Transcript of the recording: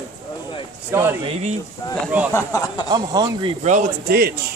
Let's go, baby. I'm hungry, bro. It's ditch.